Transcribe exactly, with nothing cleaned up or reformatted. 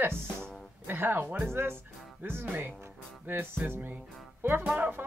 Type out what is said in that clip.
This. Yeah, what is this? This is me. This is me. Four flower.